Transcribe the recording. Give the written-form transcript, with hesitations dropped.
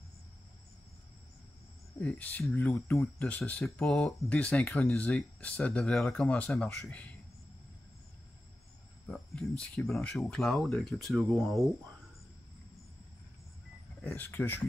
Et si le Bluetooth ne se sait pas désynchronisé, ça devrait recommencer à marcher. Bon, le petit qui est branché au cloud avec le petit logo en haut. Est-ce que je suis